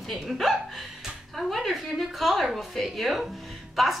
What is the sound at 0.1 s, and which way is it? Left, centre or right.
A woman's voice, centre.